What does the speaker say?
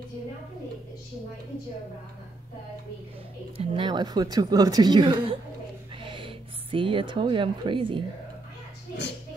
And now I put too close to you. See, I told you I'm crazy.